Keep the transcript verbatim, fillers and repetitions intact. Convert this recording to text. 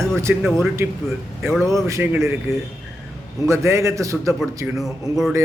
அது ஒரு சின்ன ஒரு டிப்பு. எவ்வளவோ விஷயங்கள் இருக்குது. உங்கள் தேகத்தை சுத்தப்படுத்திக்கணும். உங்களுடைய.